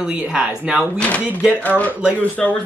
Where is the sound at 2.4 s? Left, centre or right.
Centre.